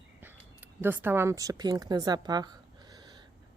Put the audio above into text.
Dostałam przepiękny zapach.